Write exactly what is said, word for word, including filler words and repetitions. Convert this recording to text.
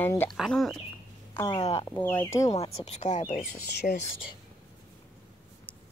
And I don't, uh, well, I do want subscribers. It's just,